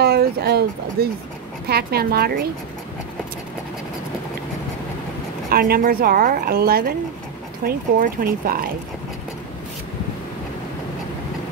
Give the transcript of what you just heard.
Of the Pac-Man lottery. Our numbers are 11, 24, 25.